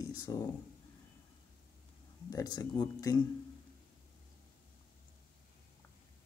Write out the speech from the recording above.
So that's a good thing.